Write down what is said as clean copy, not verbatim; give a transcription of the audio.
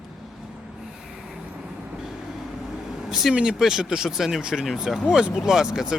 Всі мені пишете, що це не в Чернівцях. Ось, будь ласка, це.